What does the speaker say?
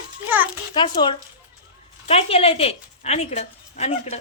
का सोड? काय केलंय ते? आणि इकडं, आणि इकडं.